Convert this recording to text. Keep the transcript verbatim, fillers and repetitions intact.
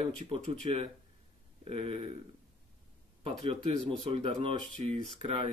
Ci poczucie patriotyzmu, solidarności z krajem.